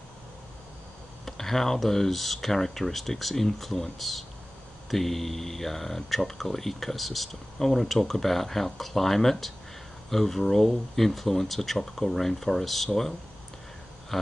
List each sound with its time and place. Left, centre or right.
1.2 s speech: centre
4.9 s speech: centre
14.1 s speech: centre